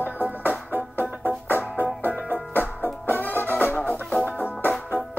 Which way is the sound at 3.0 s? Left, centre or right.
Left.